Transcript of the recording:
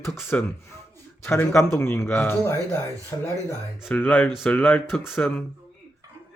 특선 촬영 감독님과 그중 아니다. 설날이다. 설날 특선.